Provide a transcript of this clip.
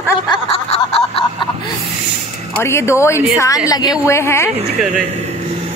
और ये दो इंसान लगे हुए हैं। चेंज कर रहे हैं।